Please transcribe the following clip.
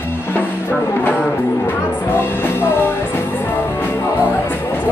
I'm smoking boys, smoking boys.